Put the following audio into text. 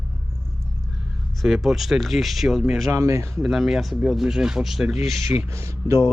Sobie po 40 odmierzamy, bynajmniej ja sobie odmierzyłem po 40 do